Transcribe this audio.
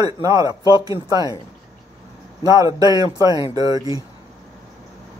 Not a fucking thing. Not a damn thing, Dougie.